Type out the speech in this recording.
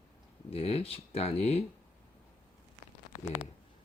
네, 식단이 예.